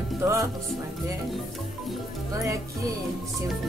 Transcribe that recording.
Todos, ¿me entiendes? Estoy aquí.